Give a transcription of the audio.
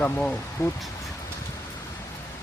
Samochód.